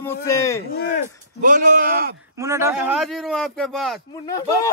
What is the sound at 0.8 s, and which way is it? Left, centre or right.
Speech, left.